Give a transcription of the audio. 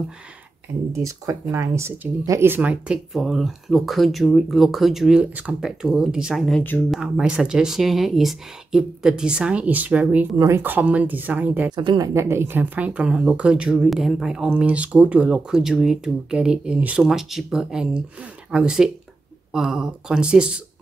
And this quite nice actually. That is my take for local jewelry as compared to designer jewelry. My suggestion here is, if the design is very, very common design, that something like that that you can find from a local jewelry, then by all means go to a local jewelry to get it, and it's so much cheaper, and I would say consists.